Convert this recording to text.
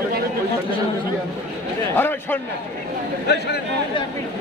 আরে।